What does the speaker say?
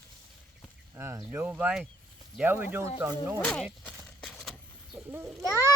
ดูไป เดี๋ยวไปดูตอนนู้นอีก จ้า